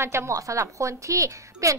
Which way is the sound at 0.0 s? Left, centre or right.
Right.